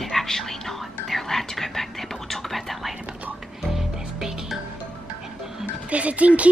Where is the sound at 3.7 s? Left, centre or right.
Centre.